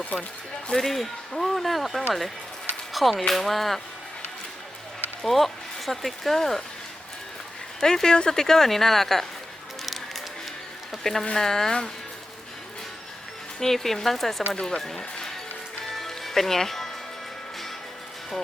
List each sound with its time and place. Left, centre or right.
0.0 s speech: left
0.7 s speech: centre
5.2 s speech: centre
7.8 s speech: centre
10.9 s speech: centre
13.6 s speech: centre
15.8 s music: centre